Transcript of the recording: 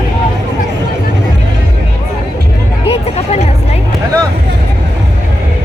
घ्यायचं का 50ला? हॅलो.